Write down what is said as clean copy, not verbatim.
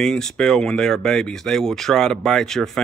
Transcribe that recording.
Spell when they are babies. They will try to bite your